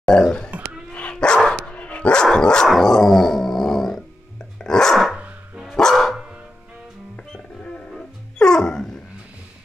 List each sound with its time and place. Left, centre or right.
0.0 s a sound: centre
1.1 s dog: centre
1.6 s dog: left
7.3 s music: centre